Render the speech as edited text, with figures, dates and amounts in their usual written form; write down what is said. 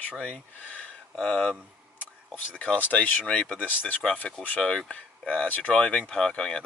Battery. Obviously the car stationary, but this graphic will show as you're driving, power coming out.